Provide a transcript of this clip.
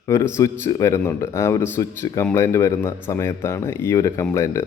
ഒരു സ്വിച്ച് വരുന്നുണ്ട്. ആ ഒരു സ്വിച്ച് കംപ്ലൈൻറ്റ് വരുന്ന സമയത്താണ് ഈ ഒരു കംപ്ലൈൻറ്റ്.